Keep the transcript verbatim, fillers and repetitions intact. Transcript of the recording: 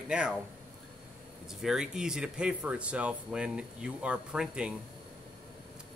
Now, it's very easy to pay for itself when you are printing.